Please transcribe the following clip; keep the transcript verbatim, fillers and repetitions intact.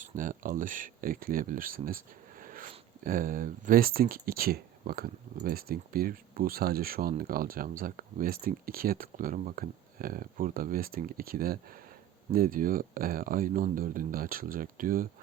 Üstüne alış ekleyebilirsiniz. E, Vesting iki, bakın Vesting bir, bu sadece şu anlık alacağımız hak. Vesting ikiye tıklıyorum. Bakın e, burada Vesting ikide ne diyor? E, ayın on dördünde açılacak diyor.